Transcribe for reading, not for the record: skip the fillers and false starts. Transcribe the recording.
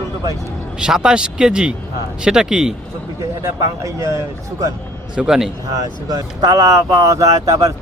27 KG? হ্যাঁ। সেটা কি? 24 কেজি, এটা সুকান। সুকানি। হ্যাঁ, সুকান। তালা পাওয়া যায়, তারপর।